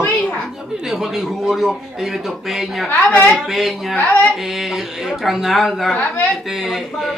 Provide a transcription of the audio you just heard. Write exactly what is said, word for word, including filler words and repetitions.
Hija. De Joaquín Julio, Heriberto Peña, Peña, eh, eh, Canalda, este...